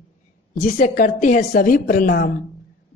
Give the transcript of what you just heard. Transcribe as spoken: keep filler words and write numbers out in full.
जिसे करती है सभी प्रणाम।